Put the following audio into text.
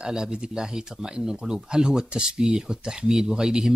ألا بذكر الله تطمئن القلوب؟ هل هو التسبيح والتحميد وغيرهما؟